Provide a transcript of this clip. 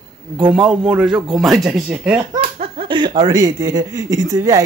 Ghumabo mon hoise, ghumai jaise. Aru yate, etu bi ahi.